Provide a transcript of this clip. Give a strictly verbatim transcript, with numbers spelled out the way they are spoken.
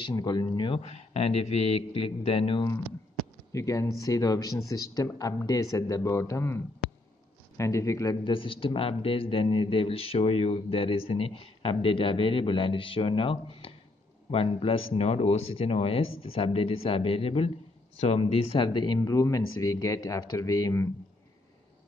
Called new, and if we click the new, you can see the option system updates at the bottom. And if you click the system updates, then they will show you if there is any update available. And it show now OnePlus Nord Oxygen O S, this update is available. So these are the improvements we get after we